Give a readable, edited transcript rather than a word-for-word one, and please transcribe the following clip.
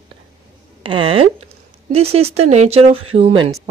And this is the nature of humans.